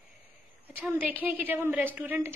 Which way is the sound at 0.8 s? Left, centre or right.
Right.